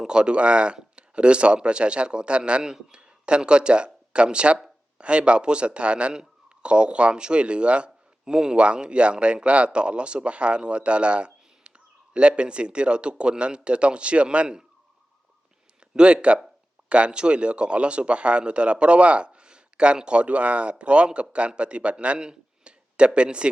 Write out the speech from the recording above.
ขอดุอาหรือสอนประชาชาติของท่านนั้น ท่านก็จะกำชับให้บ่าวผู้ศรัทธานั้นขอความช่วยเหลือมุ่งหวังอย่างแรงกล้าต่ออัลลอฮฺซุบฮานะฮูวะตะอาลา และเป็นสิ่งที่เราทุกคนนั้นจะต้องเชื่อมั่น ด้วยกับการช่วยเหลือของอัลลอฮฺซุบฮานะฮูวะตะอาลาเพราะว่าการขอดุอาพร้อมกับการปฏิบัตินั้น จะเป็นสิ่ง